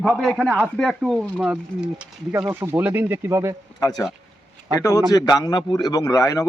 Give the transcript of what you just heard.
কিভাবে এখানে আসবে একটু বিকাশ একটু বলে দিন যে কিভাবে। আচ্ছা, এটা হচ্ছে গাংনাপুর এবং রায়নগর।